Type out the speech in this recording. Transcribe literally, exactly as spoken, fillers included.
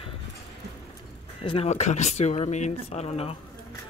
Isn't that what connoisseur means? I don't know.